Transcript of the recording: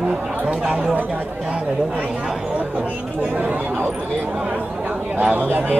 Hai tay đưa cho cha rồi đưa cho mẹ. À.